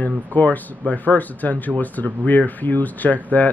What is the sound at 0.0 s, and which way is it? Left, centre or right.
Speech, left.